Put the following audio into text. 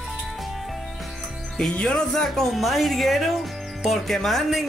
Y yo no saco más jilguero porque más.